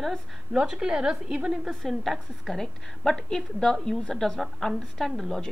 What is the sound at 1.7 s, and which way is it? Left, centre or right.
A woman's voice, centre.